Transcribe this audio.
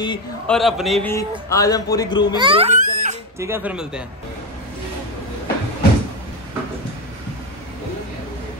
और अपनी भी। आज हम पूरी ग्रूमिंग करेंगे, ठीक है? फिर मिलते हैं।